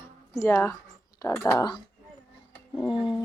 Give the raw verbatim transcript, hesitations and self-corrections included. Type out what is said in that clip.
যা, টাটা।